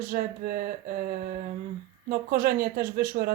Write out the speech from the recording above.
Żeby no, korzenie też wyszły.